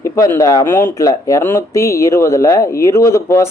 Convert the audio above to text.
இப்போ இந்த அமௌண்ட்டில் 220இல் 20%